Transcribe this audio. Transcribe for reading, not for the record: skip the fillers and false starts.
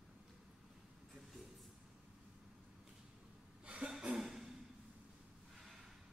Капец.